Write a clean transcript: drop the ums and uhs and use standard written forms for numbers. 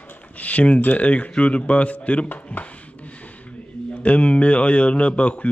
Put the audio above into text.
Şimdi egzozu bastırıp emme ayarına bakıyorum.